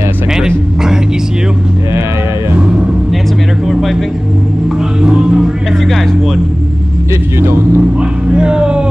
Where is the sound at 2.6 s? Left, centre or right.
Centre.